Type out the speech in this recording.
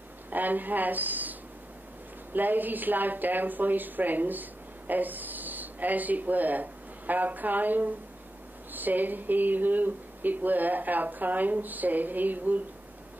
And has laid his life down for his friends, as it were. Our kind said he who it were, our kind said he would.